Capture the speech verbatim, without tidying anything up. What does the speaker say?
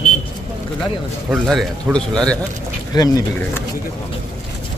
थोड़ा ला रहा, थोड़ा सा ला रहा, फ्रेम नहीं बिगड़ेगा।